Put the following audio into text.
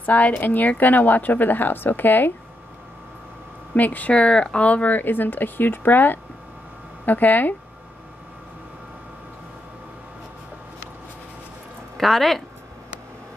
Side, and you're gonna watch over the house, okay? Make sure Oliver isn't a huge brat, okay? Got it?